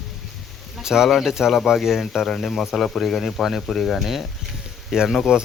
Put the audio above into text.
చాలా అంటే చాలా బాగా ఉంటారండి మసాలా పూరి కానీ పానీపూరి కానీ. ఈ అన్న కోసం.